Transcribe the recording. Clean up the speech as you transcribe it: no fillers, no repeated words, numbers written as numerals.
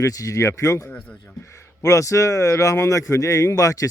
Üreticiliği yapıyorsun. Evet hocam. Burası Rahmanlar Köyü'nde evin bahçesi.